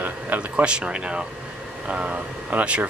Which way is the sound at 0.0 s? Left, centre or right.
Right.